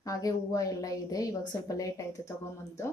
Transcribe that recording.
ಹಾಗೆ ಹೂವು ಎಲ್ಲ ಇದೆ. ಇವಾಗ ಸ್ವಲ್ಪ ಲೇಟ್ ಆಯಿತು ತೊಗೊಂಬಂದು.